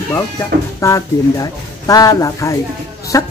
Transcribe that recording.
Bảo ta truyền dạy, ta là thầy sắc.